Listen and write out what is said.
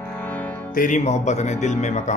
तेरी मोहब्बत ने दिल में मकाम।